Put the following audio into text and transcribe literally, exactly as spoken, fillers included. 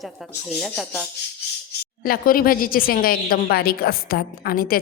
जातात, खाल्ल्या जातात. लाकोरी भाजीचे शेंगा एकदम बारीक असतात आणि त्या.